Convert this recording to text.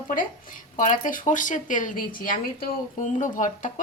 উপরে কড়াতে সর্ষের তেল দিয়েছি। আমি তো কুমড়ো ভর্তা।